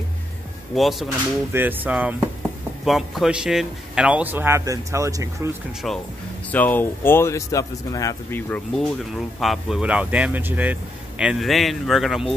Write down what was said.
We're also gonna move this bump cushion, and I also have the intelligent cruise control. So all of this stuff is gonna have to be removed and removed properly without damaging it. And then we're gonna move